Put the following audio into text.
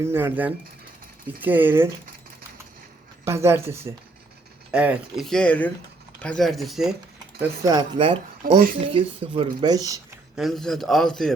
Günlerden 2 Eylül Pazartesi. Evet, 2 Eylül Pazartesi ve saatler 18.05, yani saat 6'ya.